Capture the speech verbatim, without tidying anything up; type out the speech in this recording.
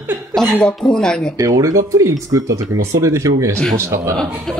味がこうないの。え、俺がプリン作った時もそれで表現してほしかったな。